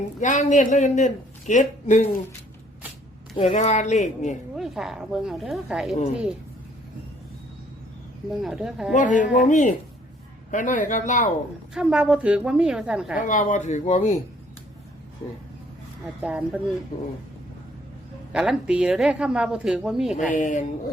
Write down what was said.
ย่างเน้นแล้วเน้น71เนี่ยแต่ว่าเลขนี่ โอ้ยค่ะเอาเบิ่งเอาเด้อค่ะ FC เบิ่งเอาเด้อค่ะ บ่ถือบ่มีฮานอยกับเล่า คำว่าบ่ถือบ่มีว่าซั่นค่ะ ถ้าว่าบ่ถือบ่มี อาจารย์เพิ่น การันตีแล้วเด้อคำว่าบ่ถือบ่มีค่ะ แม่น